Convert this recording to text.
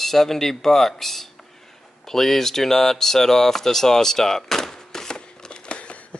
70 bucks. Please do not set off the SawStop.